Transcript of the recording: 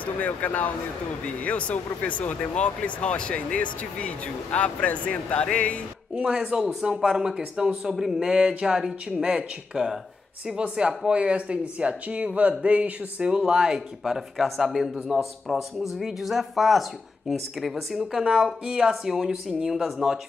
Do meu canal no YouTube. Eu sou o professor Demóclis Rocha e neste vídeo apresentarei uma resolução para uma questão sobre média aritmética. Se você apoia esta iniciativa, deixe o seu like. Para ficar sabendo dos nossos próximos vídeos é fácil. Inscreva-se no canal e acione o sininho das notificações.